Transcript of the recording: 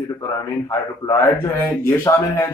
Hydrochloride जो है ये शामिल है।